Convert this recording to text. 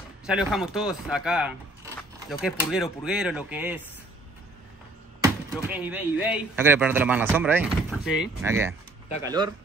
Ya lo dejamos todos acá. Lo que es purguero, purguero, lo que es eBay, eBay. ¿No querés ponerte la mano en la sombra ahí? Sí. Mirá que. Está calor.